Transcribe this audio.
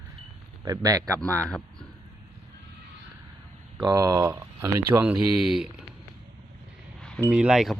ไปแบกกลับมาครับ ก็มันเป็นช่วงที่ มันมีไร่ข้าว